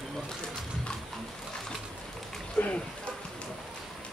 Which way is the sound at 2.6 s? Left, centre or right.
Left.